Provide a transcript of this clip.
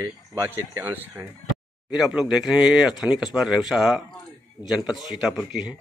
बातचीत के अंश हैं। फिर आप लोग देख रहे हैं ये स्थानीय कस्बा रेउसा जनपद सीतापुर की है।